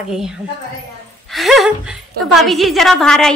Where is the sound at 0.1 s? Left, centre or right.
Centre.